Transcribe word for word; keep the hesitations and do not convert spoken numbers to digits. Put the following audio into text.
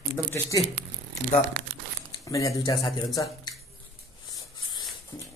एकदम टेस्टी। अन्त मेरो यहाँ दुईवटा साथीहरू हुन्छ।